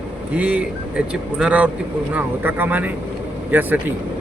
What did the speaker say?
ही याची पुनरावृत्ती पुन्हा होता कामा नये यासाठी.